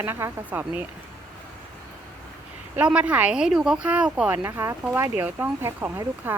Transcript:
นะคะ กระสอบนี้ เรามาถ่ายให้ดูคร่าวๆก่อนนะคะ เพราะว่าเดี๋ยวต้องแพ็คของให้ลูกค้า